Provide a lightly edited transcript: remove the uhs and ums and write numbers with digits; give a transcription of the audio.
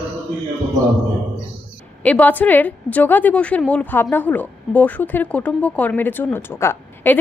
প্রতিনিয়ত করা হবে। এবছরের যোগা দিবসের মূল ভাবনা হল বসুধৈব কুটুম্বকমের জন্য যোগা।